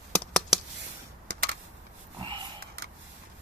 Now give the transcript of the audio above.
(no speech)